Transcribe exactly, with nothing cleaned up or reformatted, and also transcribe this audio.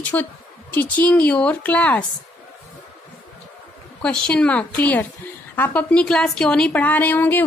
Teaching your class? Question mark. Clear. आप अपनी class क्यों नहीं पढ़ा रहे होंगे?